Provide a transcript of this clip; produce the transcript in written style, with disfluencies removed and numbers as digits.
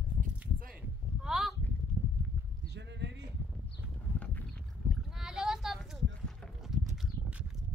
حسین. ها؟ دیشنه نری؟ نه، لباس.